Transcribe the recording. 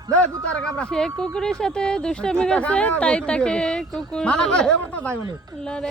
সে কুকুরের সাথে দুষ্টামি করছে, তাই তাকে কুকুর।